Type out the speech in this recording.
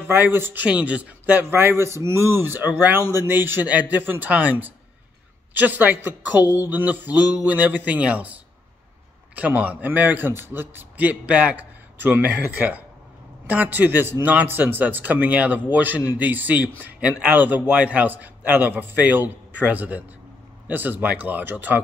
Virus changes. That virus moves around the nation at different times. Just like the cold and the flu and everything else. Come on, Americans, let's get back to America. Not to this nonsense that's coming out of Washington, D.C. and out of the White House, out of a failed president. This is Mike Lodge. I'll talk.